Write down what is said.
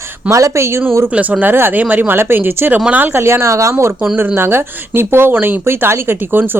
மழை பெய்யும்னு ஊருக்குள்ள சொன்னாரு. அதே மாதிரி மழை பெஞ்சிச்சு. ரொம்ப நாள் கல்யாணம் ஆகாம ஒரு பொண்ணு இருந்தாங்க. நீ போ, உன்னை போய் தாலி கட்டிக்கோன்னு.